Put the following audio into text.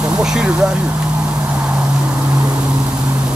I'm gonna shoot it right here.